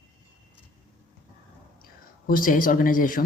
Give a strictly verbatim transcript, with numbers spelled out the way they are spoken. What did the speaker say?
Who says organization.